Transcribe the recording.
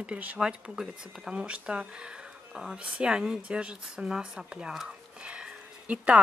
Перешивать пуговицы, потому что все они держатся на соплях. Итак,